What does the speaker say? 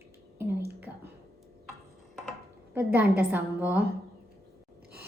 ഇങ്ങനെ ഒഴിക്കാം. അപ്പോൾ ഇതാണ് കേട്ടോ സംഭവം.